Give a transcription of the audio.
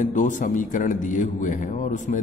दो समीकरण दिए हुए हैं और उसमें।